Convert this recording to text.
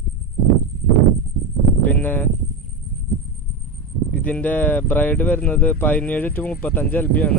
പിന്നെ ഇതിന്റെ ബ്രൈഡ് വരുന്നത് 17 to 35 LB ആണ്.